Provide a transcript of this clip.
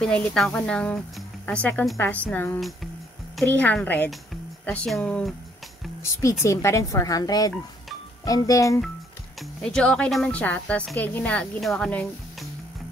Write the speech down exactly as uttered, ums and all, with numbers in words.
Pinalitan ko ng uh, second pass ng three hundred. Tapos yung speed same pa rin, four hundred. And then, medyo okay naman siya. Tapos kaya gina, ginawa ko ng